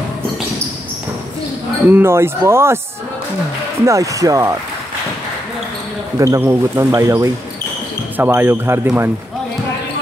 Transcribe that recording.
Nice pass. Nice shot. Gandang hugot nun, by the way. Sa Bayog, Hardiman.